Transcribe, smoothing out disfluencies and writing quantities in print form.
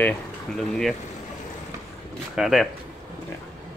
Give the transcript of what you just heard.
Lưng khá đẹp.